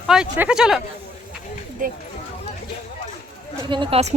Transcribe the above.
ওই দেখে চলো। দেখ। এখানে কাশ্মীর।